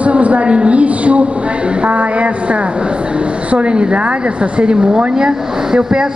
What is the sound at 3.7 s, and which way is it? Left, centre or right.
A woman's voice, right.